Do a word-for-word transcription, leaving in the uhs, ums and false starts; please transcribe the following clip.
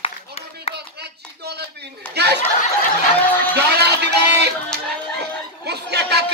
Ono by to tlačí do levin. Yes! Do ledvin! Pusťte.